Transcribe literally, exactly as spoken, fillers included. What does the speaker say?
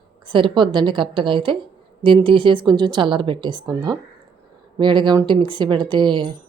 సరిపోద్దండి కరెక్ట్గా అయితే. దీన్ని తీసేసి కొంచెం చల్లార పెట్టేసుకుందాం. వేడిగా ఉంటే మిక్సీ పెడితే.